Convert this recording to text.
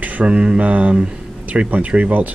From 3.3 volts.